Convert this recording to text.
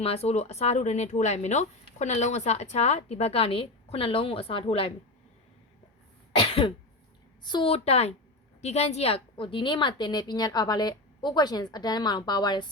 မှာဆိုလို့အစားထိုးတဲ့နဲ့ထိုးလိုက်မယ်နော်ခုနှစ်လုံးအစားအခြားဒီဘက်ကနေခုနှစ်လုံးကိုအစားထိုးလိုက်မယ်စိုးတိုင်းဒီခန်းကြီးကဟိုဒီနေ့မှတင်တဲ့ပညာအာဗာလဲ old question အတန်းမှာတော့ပါသွားတယ်။